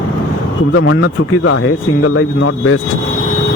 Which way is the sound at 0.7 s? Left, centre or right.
Left.